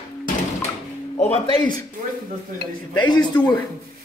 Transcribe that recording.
Aber das ist durch.